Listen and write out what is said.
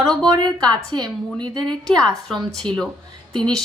সরোবরের কাছে মুনিদের একটি আশ্রম ছিল। তিনি।